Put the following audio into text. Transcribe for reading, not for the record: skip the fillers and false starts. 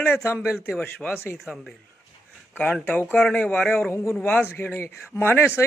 थांबेल तेव्हा श्वासही थांबेल. कान टवकारणे, वाऱ्यावर हुंगून वास घेणे, माने.